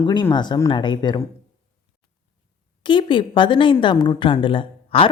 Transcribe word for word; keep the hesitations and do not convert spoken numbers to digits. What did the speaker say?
பங்குனி மாதம் நடைபெறும். கிபி பதினைந்தாம் நூற்றாண்டில்.